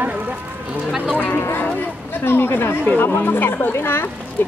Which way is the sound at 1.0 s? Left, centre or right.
Centre.